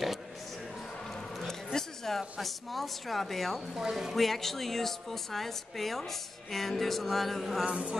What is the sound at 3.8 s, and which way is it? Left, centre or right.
Speech, centre.